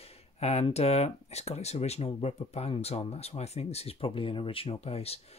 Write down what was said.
And it's got its original rubber bangs on. That's why I think this is probably an original bass.